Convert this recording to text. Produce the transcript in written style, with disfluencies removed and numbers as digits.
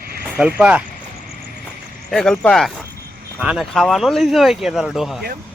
કલ્પા, એ કલ્પા, આને ખાવા ન લઈ જવાય કે તારા ડોહા?